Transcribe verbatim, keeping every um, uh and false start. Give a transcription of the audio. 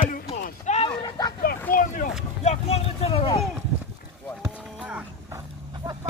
Man. You call me up. You call me general.